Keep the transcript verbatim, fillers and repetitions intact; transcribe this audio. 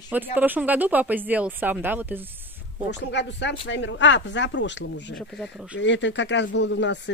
Вот в прошлом году папа сделал сам, да, вот из В прошлом году сам своими руками. А, позапрошлом уже. Уже позапрошлом. Это как раз было у нас.